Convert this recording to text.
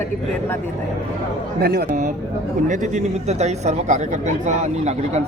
प्रेरणा देत आहे. धन्यवाद. पुण्यतिथीनिमित्त ताई, सर्व कार्यकर्त्यांचा आणि नागरिकांचा.